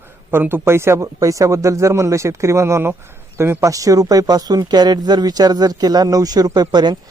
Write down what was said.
परंतु पैशाबद्दल जर म्हणलं शेतकरी बांधवांनो, तर मी 500 रुपयेपासून कॅरेट जर विचार जर केला 900 रुपयेपर्यंत.